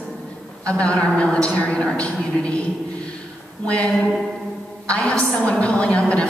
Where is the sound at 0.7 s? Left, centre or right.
Centre.